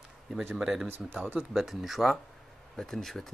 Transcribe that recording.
የመጀመሪያ ድምጽ የምታወጡት በትንሿ በትንሽ።